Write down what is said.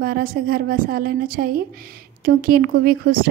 दोबारा से घर बसा लेना चाहिए, क्योंकि इनको भी खुश।